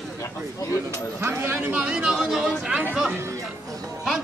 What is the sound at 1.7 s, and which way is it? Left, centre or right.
Speech, centre.